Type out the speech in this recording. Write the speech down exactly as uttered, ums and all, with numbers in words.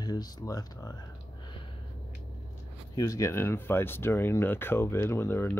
His left eye. He was getting in fights during uh, COVID when there were no.